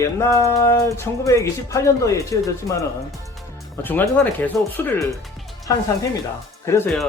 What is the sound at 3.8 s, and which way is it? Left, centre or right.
Speech, centre.